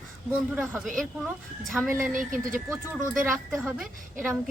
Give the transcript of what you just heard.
বন্ধুরা হবে। এর কোনো ঝামেলা নেই কিন্তু যে প্রচুর রোদে রাখতে হবে এরম।